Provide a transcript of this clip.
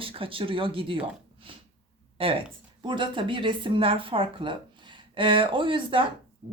Kaçırıyor, gidiyor. Evet. Burada tabii resimler farklı. O yüzden.